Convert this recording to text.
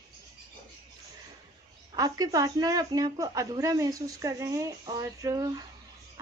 आपके पार्टनर अपने आप को अधूरा महसूस कर रहे हैं और।